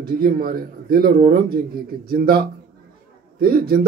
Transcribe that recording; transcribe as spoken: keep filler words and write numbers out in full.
Digi mare dela roram jingi ki jinda te jinda.